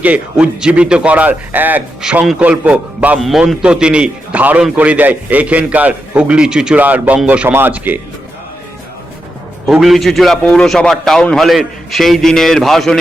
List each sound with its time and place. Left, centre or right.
0.0 s a man's voice: right
1.1 s a man's voice: right
2.0 s a man's voice: centre
2.4 s a man's voice: right
3.2 s a man's voice: centre
3.6 s a man's voice: centre
4.4 s a man's voice: right; by 6.7 s centre
6.7 s a man's voice: right
7.4 s speech: right
9.8 s a man's voice: centre
10.5 s a man's voice: centre